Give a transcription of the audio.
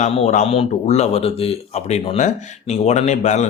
ஒரு அமௌண்ட் உள்ளே வருது அப்படின்னோடனே நீங்கள் உடனே பேலன்ஸ்.